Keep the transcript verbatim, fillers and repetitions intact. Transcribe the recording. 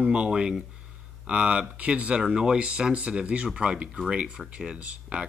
Mowing, uh, kids that are noise sensitive, these would probably be great for kids, actually.